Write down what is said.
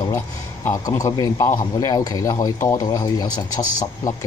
啦。啊，咁佢邊包含嗰啲 alkyd 咧，可以多到咧，可以有成70粒嘅。